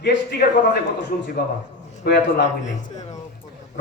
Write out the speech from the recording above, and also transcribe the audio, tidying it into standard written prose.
গ্যাস্ট্রিকের কথা যে কত শুনছি বাবা, কই এত লাভই নেই।